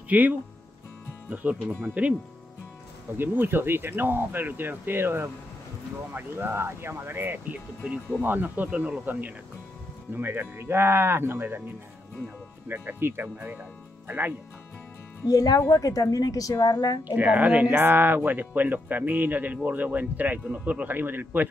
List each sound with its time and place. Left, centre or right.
0.1 s speech: right
3.2 s speech: right
7.5 s speech: centre
15.2 s a woman's voice: left
17.1 s speech: right